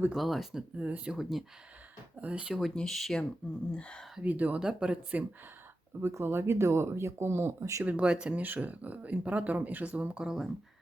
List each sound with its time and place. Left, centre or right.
0.1 s speech: centre
0.8 s speech: centre
2.2 s speech: centre
2.6 s speech: centre
4.2 s speech: centre
6.0 s speech: right
7.9 s speech: centre
10.2 s speech: centre